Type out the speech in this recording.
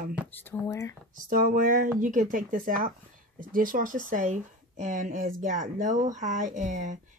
Storeware. Storeware. You can take this out. It's dishwasher safe, and it's got low, high, and